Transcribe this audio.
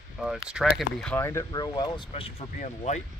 It's tracking behind it real well, especially for being light.